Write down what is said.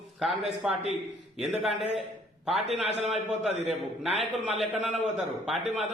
Congress party. ఎందుకంటే party నాశనం అయిపోతుంది. రేపు నాయకులు మళ్ళీ ఎక్కడైనా పోతారు, పార్టీ మాత్రం.